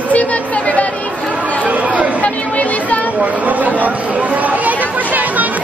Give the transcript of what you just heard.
2 books, everybody. Coming your way, Lisa. You guys have more line.